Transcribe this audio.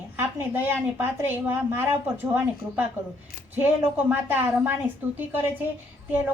આપને દયાને પાત્ર એવા મારા ઉપર જોવાની કૃપા કરો. જે લોકો માતા રમાની સ્તુતિ કરે છે તે.